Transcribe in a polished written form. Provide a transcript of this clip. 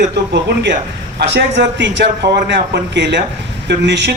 देतो, बघून घ्या. अशा एक जर 3-4 फवारण्या आपण केल्या तर निश्चित.